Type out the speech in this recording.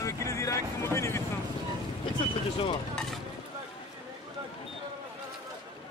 وکیل زیر عکس ما بنویسم. یک ست بکش آقا.